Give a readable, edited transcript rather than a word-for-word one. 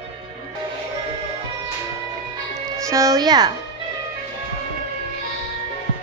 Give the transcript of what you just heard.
So yeah.